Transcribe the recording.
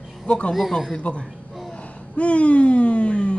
بکن، بکن، فیل بکن.